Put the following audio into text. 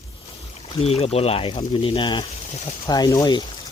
มีก็บ่หลายครับอยู่ในนา แต่ผักพายน้อย